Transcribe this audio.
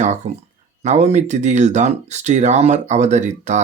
ஆகும். நவமி திதியில்தான் ஸ்ரீராமர் அவதரித்தார்.